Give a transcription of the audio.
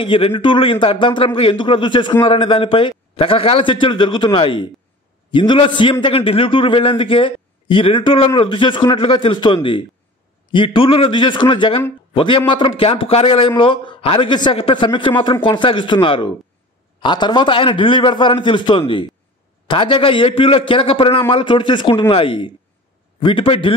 ఈ రెండు టూర్లు ఇంత అర్ధాంతరంగా ఎందుకు రద్దు చేసుకున్నారనే దానిపై రకరకాల చర్చలు జరుగుతున్నాయి. ఇందులో సీఎం జగన్ ఢిల్లీ టూర్ వెళ్లేందుకే ఈ రెండు టూర్లను రద్దు చేసుకున్నట్లుగా తెలుస్తోంది. ఈ టూర్లు రద్దు చేసుకున్న జగన్ ఉదయం మాత్రం క్యాంపు కార్యాలయంలో ఆరోగ్య శాఖపై సమీక్ష మాత్రం కొనసాగిస్తున్నారు. ఆ తర్వాత ఆయన ఢిల్లీ పెడతారని తెలుస్తోంది. తాజాగా ఏపీలో కీలక పరిణామాలు చోటు చేసుకుంటున్నాయి. వీటిపై ఢిల్లీ